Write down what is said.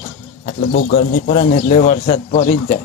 એટલે બહુ ગરમી પડે ને એટલે વરસાદ પડી જ જાય.